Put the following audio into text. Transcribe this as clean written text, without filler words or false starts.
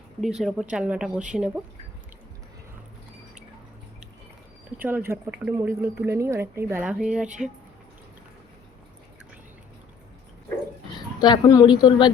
ডিশের ওপর চালনাটা বসিয়ে নেব। তো চলো ঝটপট করে মুড়িগুলো তুলে নিই, অনেকটাই বেলা হয়ে গেছে। তো এখন মুড়ি তোলবার।